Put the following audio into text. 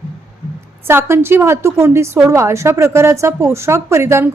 चाकणची वाहतूक कोंडी सोडवा अशा प्रकाराचा पोशाख परिधान.